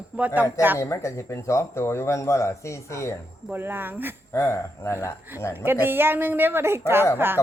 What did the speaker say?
บ่ต้องกลับ แต่นี่มันก็สิเป็นสองตัวอยู่แมันบ่ล่ะ44 บนล่าง เออนั่นล่ะนั่น ก็ดีอย่างหนึงได้บ่ได้กลับค่ะ เออมันก็